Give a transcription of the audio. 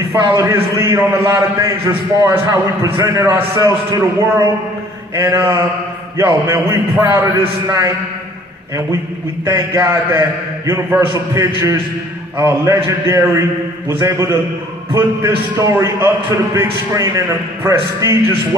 Followed his lead on a lot of things as far as how we presented ourselves to the world. And yo, man, we proud of this night. And we thank God that Universal Pictures, Legendary, was able to put this story up to the big screen in a prestigious way.